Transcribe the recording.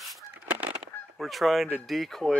We're trying to decoy